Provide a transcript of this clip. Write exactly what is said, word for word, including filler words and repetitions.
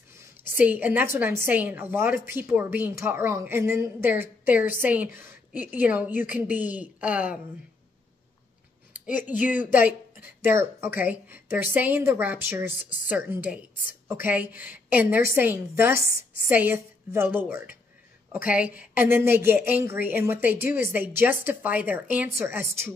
See, and that's what I'm saying. A lot of people are being taught wrong. And then they're, they're saying, you know, you can be, um, you, like, they're, okay, they're saying the rapture's certain dates, okay? And they're saying, thus saith the Lord, okay? And then they get angry, and what they do is they justify their answer as to